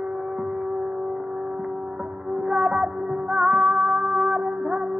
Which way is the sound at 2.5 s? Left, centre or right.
Centre.